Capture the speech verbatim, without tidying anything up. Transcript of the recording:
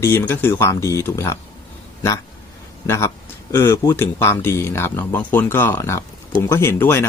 ดีมันก็คือความดีถูกไหมครับ นะ นะครับ เออพูดถึงความดีนะครับเนาะบางคนก็นะครับผมก็เห็นด้วยนะ